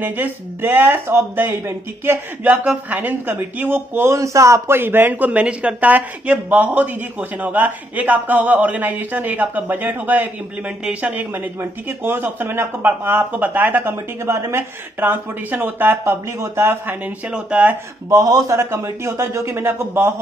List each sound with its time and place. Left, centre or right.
0.0 s speech: right
4.7 s a woman's voice: right
17.3 s a woman's voice: centre
18.1 s a man's voice: right